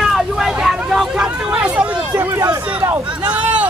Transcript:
You ain't gotta go. Come through here so we can tip your shit over. No.